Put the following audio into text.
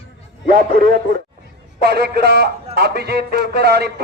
या पुढे पुढे. पलीकडा अभिजित देवकर आणि.